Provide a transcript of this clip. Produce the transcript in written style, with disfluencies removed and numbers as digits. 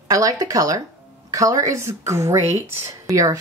I like the color. Color is great. We are